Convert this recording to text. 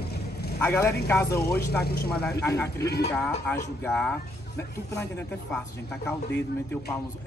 A galera em casa hoje tá acostumada a criticar, a julgar, né? Tudo pela internet é fácil, gente. Tacar o dedo, meter o pau nos...